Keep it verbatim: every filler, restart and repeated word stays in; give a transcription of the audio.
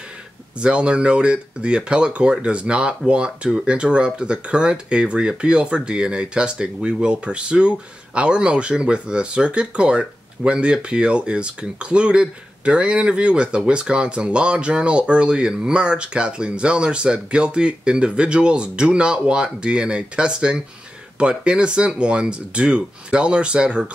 Zellner noted the appellate court does not want to interrupt the current Avery appeal for D N A testing. We will pursue our motion with the circuit court when the appeal is concluded. During an interview with the Wisconsin Law Journal early in March, Kathleen Zellner said guilty individuals do not want D N A testing, but innocent ones do. Zellner said her